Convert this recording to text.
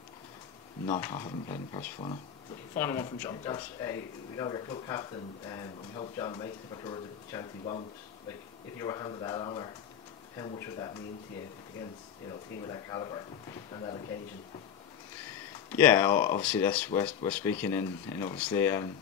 No, I haven't played in Paris before, no. Final one from John. Josh, we know you're club captain, and we hope John makes it for Tours, but the chance he won't. Like, if you were handed that honour, how much would that mean to you against, you know, a team of that calibre and that occasion? Yeah, obviously that's we're speaking in obviously.